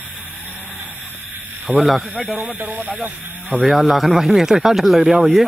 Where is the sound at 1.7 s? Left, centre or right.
Centre.